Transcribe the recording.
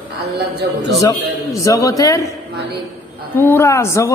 জগতের মালিক, পুরা জগৎ।